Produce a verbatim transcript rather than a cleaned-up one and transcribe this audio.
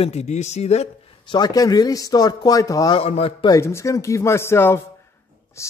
Do you see that? So I can really start quite high on my page. I'm just gonna give myself